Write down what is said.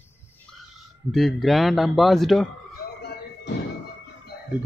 The Grand Ambassador. The